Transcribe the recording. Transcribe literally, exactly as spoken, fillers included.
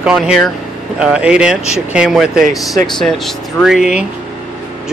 On here, uh, eight inch. It came with a six inch three.